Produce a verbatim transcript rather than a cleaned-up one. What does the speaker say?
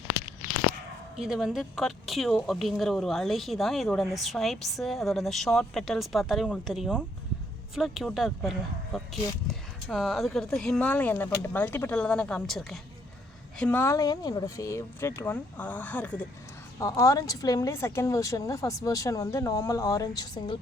இது வந்து கர்க்கியோ அப்படிங்கிற ஒரு அழகி தான். இதோட அந்த ஸ்ட்ரைப்ஸு, அதோட அந்த ஷார்ட் பெட்டல்ஸ் பார்த்தாலே உங்களுக்கு தெரியும். ஃபுல்லாக க்யூட்டாக இருக்கு பாருங்கள் கர்க்கியோ. அதுக்கடுத்து ஹிமாலயன். இப்போ மல்டி பெட்டலில் தான் நான் காமிச்சிருக்கேன். ஹிமாலயன் என்னோடய ஃபேவரட் ஒன். அழகாக இருக்குது. ஆரஞ்சு ஃப்ளேம்லேயே செகண்ட் வெர்ஷனுங்க. ஃபஸ்ட் வெர்ஷன் வந்து normal orange single.